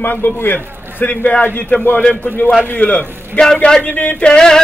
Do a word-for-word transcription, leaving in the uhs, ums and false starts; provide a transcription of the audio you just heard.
Maa ngi bu wér. Sëriñ nga yaa jiite mbooleem ku ñu wàllu la gaal gaa ngi nii tee.